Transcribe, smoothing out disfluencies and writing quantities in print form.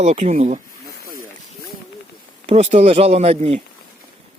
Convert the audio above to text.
Клюнуло. Просто лежало на дні.